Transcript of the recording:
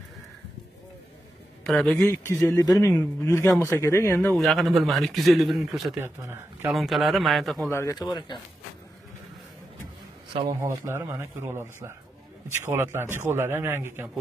Пробег i 251 ming yurgan bo'lsa kerak, endi u yog'ini bilmadim. 251 ming ko'rsatyapti mana. Kolonkalari, magnitofonlargacha bor ekan. Salon holatlari mana ko'rib olasizlar. Ichki holatlari, чехол lari ham yangi ekan.